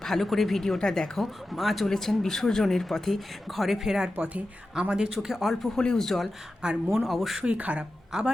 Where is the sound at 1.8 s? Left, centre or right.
Centre.